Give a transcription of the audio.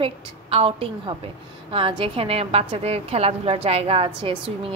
Outing হবে, যেখানে বাচ্চাদের খেলাধুলার জায়গা আছে, সুইমিং।